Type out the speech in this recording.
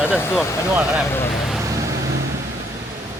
แล้วแต่สะดวก ไปดูก่อนก็ได้ไปดูก่อน